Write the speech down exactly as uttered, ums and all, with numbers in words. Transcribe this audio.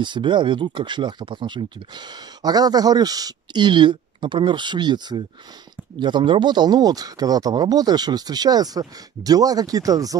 Себя ведут как шляхта по отношению к тебе. А когда ты говоришь, или, например, в Швеции, я там не работал, ну вот, когда там работаешь или встречаются, дела какие-то.